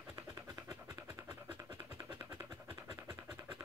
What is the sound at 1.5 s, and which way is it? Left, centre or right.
Scratch, right.